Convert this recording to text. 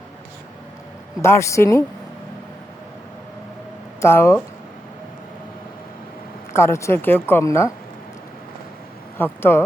দারচিনি, তাও কারো চেয়ে কেউ কম না। হয়তো।